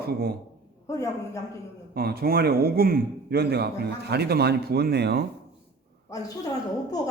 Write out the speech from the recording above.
아프고, 허리하고 양쪽 여기. 종아리 오금 이런 데가 아프네요. 다리도 많이 부었네요. 아니 수정해서 엎어.